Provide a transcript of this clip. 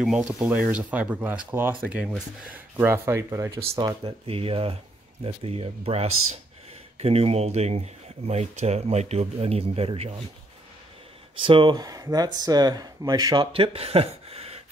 Multiple layers of fiberglass cloth, again with graphite, but I just thought that the brass canoe molding might do an even better job. So that's my shop tip.